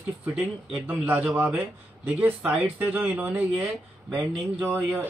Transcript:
इसकी फिटिंग एकदम लाजवाब है। देखिए साइड से जो इन्होंने ये बैंडिंग जो ये